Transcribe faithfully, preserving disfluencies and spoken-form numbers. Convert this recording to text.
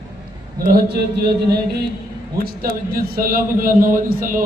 ಗೃಹಜ್ಯೋತಿ ಯೋಜನೆಯಡಿ ಉಚಿತ ವಿದ್ಯುತ್ ಸೌಲಭ್ಯಗಳನ್ನು ಒದಗಿಸಲು.